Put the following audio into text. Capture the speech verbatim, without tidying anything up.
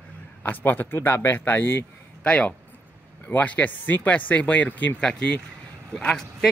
As portas tudo abertas aí. Tá aí, ó. Eu acho que é cinco ou é seis banheiros químicos aqui. Tem